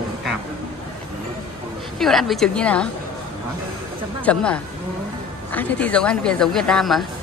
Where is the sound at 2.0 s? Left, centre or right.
Centre.